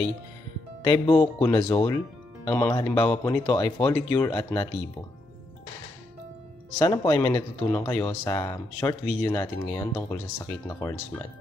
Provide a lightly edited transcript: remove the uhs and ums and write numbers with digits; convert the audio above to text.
Tebuconazole. Ang mga halimbawa po nito ay Folicure at Nativo. Sana po ay may natutunan kayo sa short video natin ngayon tungkol sa sakit na corn smut.